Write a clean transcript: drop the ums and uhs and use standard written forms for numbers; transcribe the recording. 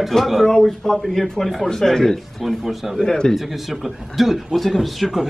Clubs are always popping here 24/7. 24/7. Yeah. Take a strip club. Dude, we'll take him to strip club.